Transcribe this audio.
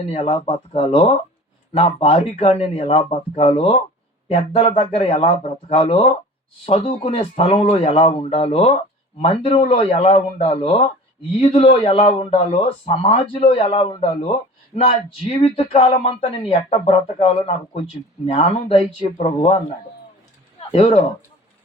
నేను ఎలా బతకాలో, నా భార్య కాడ నేను ఎలా బతకాలో, పెద్దల దగ్గర ఎలా బ్రతకాలో, చదువుకునే స్థలంలో ఎలా ఉండాలో, మందిరంలో ఎలా ఉండాలో, ఈదులో ఎలా ఉండాలో, సమాజంలో ఎలా ఉండాలో, నా జీవిత కాలం అంతా నేను ఎట్ట బ్రతకాలో నాకు కొంచెం జ్ఞానం దయచే ప్రభువా అన్నాడు. ఎవరో?